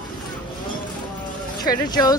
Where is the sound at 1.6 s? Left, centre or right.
Centre.